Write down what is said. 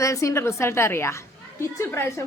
എൽസിന്റെ result അറിയാ. കിച്ചു പ്രാവശ്യം.